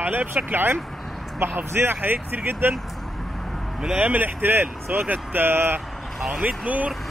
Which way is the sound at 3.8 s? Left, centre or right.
Right.